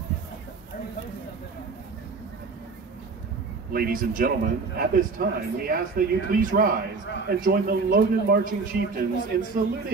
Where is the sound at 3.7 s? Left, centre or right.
Right.